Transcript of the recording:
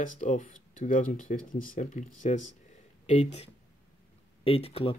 Best of 2015 sample, it says 8 Club.